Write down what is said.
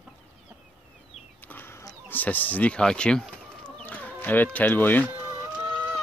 Sessizlik hakim. Evet, kel boyun.